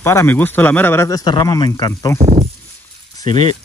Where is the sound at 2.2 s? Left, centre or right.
Centre.